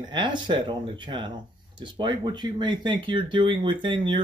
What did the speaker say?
Asset on the channel, despite what you may think you're doing within your